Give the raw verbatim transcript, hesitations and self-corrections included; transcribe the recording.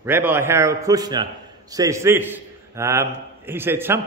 Rabbi Harold Kushner says this. Um, he said, some